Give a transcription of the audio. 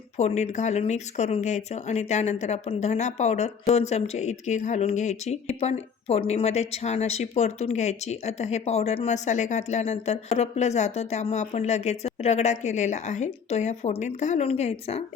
फोडणीत घालून मिक्स करून घ्यायचं आणि त्यानंतर आपण धना पावडर 2 चमचे इतकी घालून घ्यायची. ती पण फोडणीमध्ये छान अशी परतून घ्यायची. आता हे पावडर मसाले घातल्यानंतर करपलं जातं, त्यामुळे आपण लगेच रगडा केलेला आहे तो ह्या फोडणीत घालून घ्यायचा.